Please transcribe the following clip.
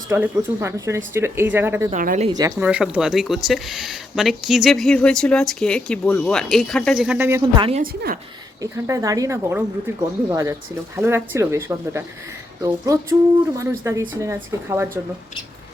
স্টলে প্রচুর মানুষজন এসেছিলো। এই জায়গাটাতে দাঁড়ালে এই যে এখন ওরা সব ধোয়াধুয়ি করছে, মানে কী যে ভিড় হয়েছিল আজকে কি বলবো। আর এইখানটা যেখানটা আমি এখন দাঁড়িয়ে আছি না, এখানটায় দাঁড়িয়ে না গরম রুটির গন্ধ পাওয়া যাচ্ছিলো, ভালো লাগছিল বেশ গন্ধটা। তো প্রচুর মানুষ দাঁড়িয়েছিলেন আজকে খাওয়ার জন্য।